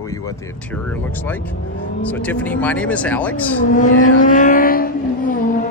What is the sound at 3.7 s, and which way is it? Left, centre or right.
Vehicle, left.